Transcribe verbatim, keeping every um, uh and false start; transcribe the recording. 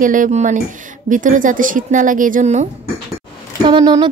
গেলে মানে ভিতরে যাতে শীত না লাগে এজন্য। তো আমার ননদ।